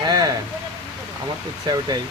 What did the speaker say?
হ্যাঁ, আমার তো ইচ্ছা ওটাই।